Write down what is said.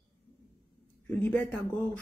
Je libère ta gorge.